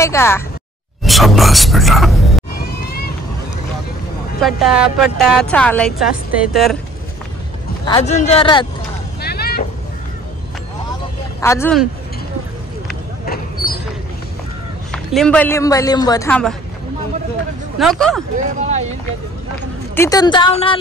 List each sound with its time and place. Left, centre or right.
0.0 s a man's voice: centre
4.4 s a woman's voice: centre
7.8 s a man's voice: centre
9.2 s vehicle: left
11.4 s a man's voice: centre
13.2 s vehicle: left
14.9 s a man's voice: centre
17.7 s a woman's voice: centre
18.6 s speech: right
20.0 s a man's voice: centre